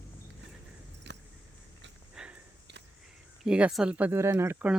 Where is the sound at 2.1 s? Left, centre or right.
Centre.